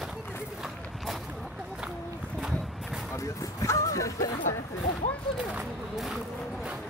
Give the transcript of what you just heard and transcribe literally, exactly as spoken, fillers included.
あるやつ。